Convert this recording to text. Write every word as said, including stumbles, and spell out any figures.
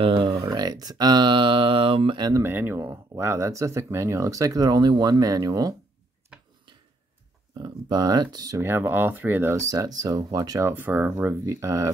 All right. Um, and the manual. Wow, that's a thick manual. It looks like there's only one manual. Uh, but, so we have all three of those sets, so watch out for review, uh,